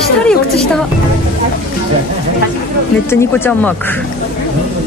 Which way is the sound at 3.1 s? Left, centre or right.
Centre.